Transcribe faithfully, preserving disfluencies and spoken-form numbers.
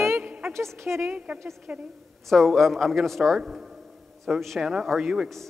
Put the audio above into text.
I'm just kidding. I'm just kidding. So um, I'm going to start. So Shanna, are you ex-